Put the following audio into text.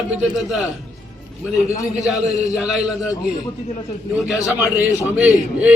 ಬಿದ್ದೈತಂತ ಮನೆ ಹಿಡಿಲಿಕ್ಕೆ ಜಾಗ ಇಲ್ಲ ಅಂತ. ನೀವು ಕೆಲಸ ಮಾಡ್ರಿ ಸ್ವಾಮಿ. ಏ.